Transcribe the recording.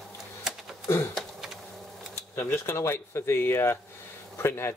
So I'm just going to wait for the printhead.